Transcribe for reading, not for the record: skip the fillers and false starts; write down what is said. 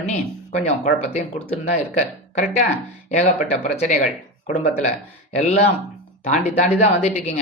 பண்ணி கொஞ்சம் குழப்பத்தையும் கொடுத்துன்னு தான் இருக்கார். கரெக்டாக ஏகப்பட்ட பிரச்சனைகள் குடும்பத்தில் எல்லாம் தாண்டி தாண்டி தான் வந்துட்டு இருக்கீங்க.